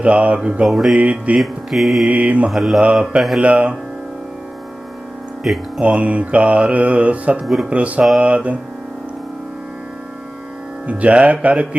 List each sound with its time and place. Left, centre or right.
0.0 s mantra: right
0.6 s mantra: centre
0.9 s mantra: right
1.4 s mantra: centre
2.0 s mantra: right
2.5 s mantra: centre
2.8 s mantra: right
3.2 s mantra: centre
3.4 s mantra: right
5.4 s speech: centre
5.8 s mantra: right
10.8 s mantra: right